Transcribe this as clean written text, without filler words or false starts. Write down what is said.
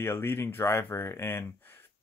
A leading driver in